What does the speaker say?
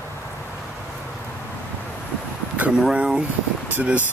Come around to this